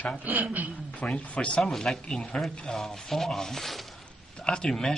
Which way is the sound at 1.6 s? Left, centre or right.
Centre.